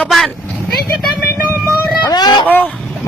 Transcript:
Pan. Ini kita minumura. Ano? Oo.